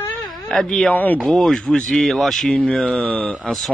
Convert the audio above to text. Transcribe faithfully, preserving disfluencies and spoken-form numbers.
هادي en gros, je vous ai lâché une, un.